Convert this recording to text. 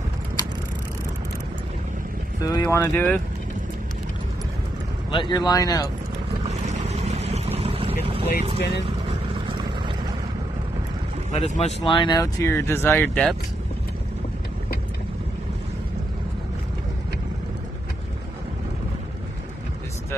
So what you want to do is let your line out. Get the blade spinning. Let as much line out to your desired depth. Just